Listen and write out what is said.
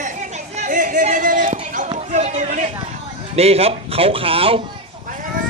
นี่ครับขาวขาว